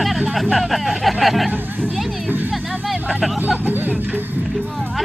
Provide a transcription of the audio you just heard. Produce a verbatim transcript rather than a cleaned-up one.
から大丈夫。家に実は何枚もある。もう。